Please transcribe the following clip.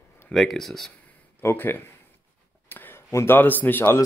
Weg ist es. Okay. Und da das nicht alles